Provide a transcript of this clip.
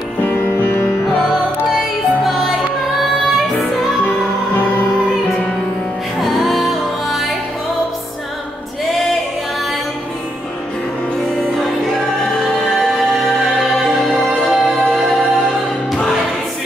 Always by my side. How I hope someday I'll be with you.